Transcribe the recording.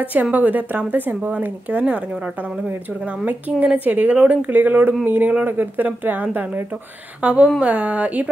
ചെമ്പകം, ഇത് എത്രാമത്തെ ചെമ്പകമാണെന്ന് എനിക്ക് തന്നെ അറിഞ്ഞൂടാ കേട്ടോ. നമ്മൾ മേടിച്ചു കൊടുക്കുന്നത്. അമ്മയ്ക്കിങ്ങനെ ചെടികളോടും കിളികളോടും മീനുകളോടൊക്കെ ഒരുതരം ഭ്രാന്താണ് കേട്ടോ. അപ്പം ഈ